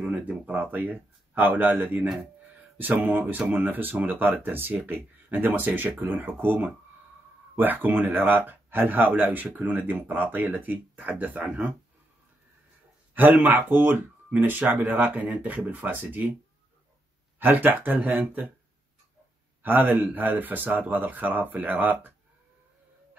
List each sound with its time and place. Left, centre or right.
0.1 s speech: right
13.1 s speech: right
17.4 s speech: right
19.6 s speech: right